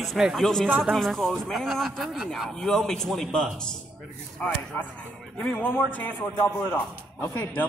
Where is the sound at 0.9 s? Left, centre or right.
Centre.